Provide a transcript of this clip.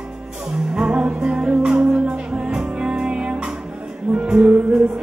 Walau terulang menyayangmu tulus.